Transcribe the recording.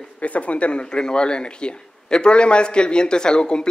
esta fuente renovable de energía. El problema es que el viento es algo complejo.